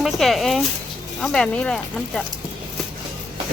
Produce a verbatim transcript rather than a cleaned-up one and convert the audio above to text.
ไม่แกะเอง เอาแบบนี้แหละ มันจะ